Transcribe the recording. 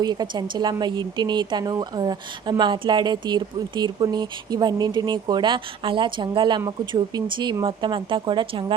ఇక చంచలమ్మ ఇంటిని, తను మాట్లాడే తీర్పుని ఇవన్నింటినీ కూడా అలా చంగాలమ్మకు చూపించి మొత్తం అంతా కూడా.